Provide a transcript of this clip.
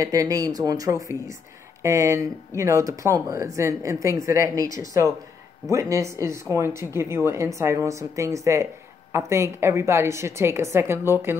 At their names on trophies and, you know, diplomas and things of that nature. So Witness is going to give you an insight on some things that I think everybody should take a second look and